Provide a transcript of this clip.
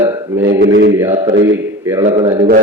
മേഖലയിൽ യാത്രയിൽ കേരളത്തിന്.